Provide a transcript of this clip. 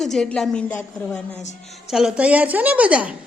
જેટલા મીંડા કરવાના છે. ચાલો, તૈયાર છો ને બધા?